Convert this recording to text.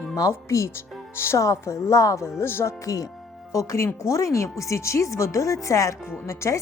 Мав піч, шафи, лави, лежаки. Окрім куренів, у Січі зводили церкву на честь.